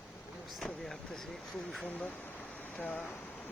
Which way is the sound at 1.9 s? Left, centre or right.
Left.